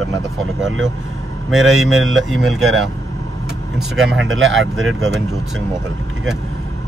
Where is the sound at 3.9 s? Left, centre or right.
Centre.